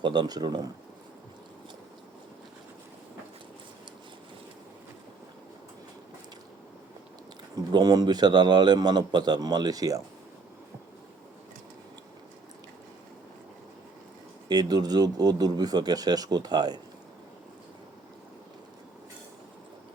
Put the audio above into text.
প্রধান শিরোনাম। ভ্রমণ ভিসার আড়ালে মানব পাচার, মালয়েশিয়া। এই দুর্যোগ ও দুর্বিপাকের শেষ কোথায়?